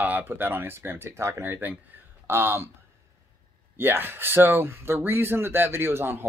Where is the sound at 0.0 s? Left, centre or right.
Right.